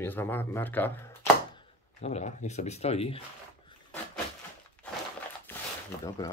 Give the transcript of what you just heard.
Niezła marka. Dobra, niech sobie stoi. Dobra.